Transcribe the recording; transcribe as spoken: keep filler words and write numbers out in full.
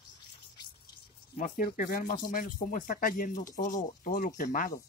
Más quiero que vean más o menos cómo está cayendo todo, todo lo quemado.